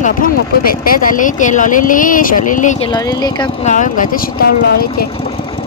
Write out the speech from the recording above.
Ngọc phong một bữa bể té ta lấy chơi lò li li sợ li li chơi lò li li các ngồi ngồi tới tao lò li chơi.